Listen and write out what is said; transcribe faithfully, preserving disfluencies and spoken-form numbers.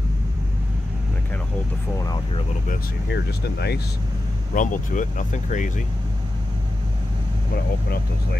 I'm gonna kind of hold the phone out here a little bit so you can hear just a nice rumble to it, nothing crazy. I'm gonna open up those legs.